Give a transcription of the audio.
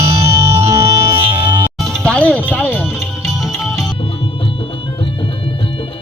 टाळी टाळी.